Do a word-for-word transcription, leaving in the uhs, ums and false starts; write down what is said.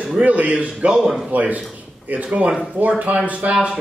Really is going places. It's going four times faster.